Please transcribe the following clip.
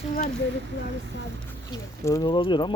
Var böyle kulağını sabit tutuyor. Öyle olabilir ama.